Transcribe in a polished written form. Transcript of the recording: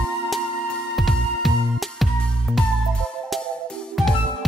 (no speech)